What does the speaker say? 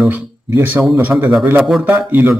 Los 10 segundos antes de abrir la puerta y los